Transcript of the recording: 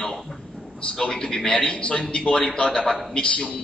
Is going to be Mary. So hindi boring to, dapat mix yung